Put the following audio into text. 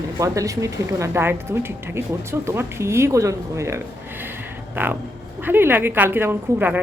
45 minute হেঁটো না, diet তুমি ঠিকঠাকই করছো, তোমার ঠিক ওজন কমে যাবে। তা ভালোই লাগে। কালকে যেমন খুব রাগারাগি।